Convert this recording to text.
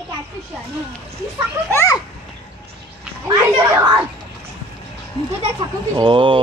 Catfish, no. You sucker. Look at that sucker fish. Oh.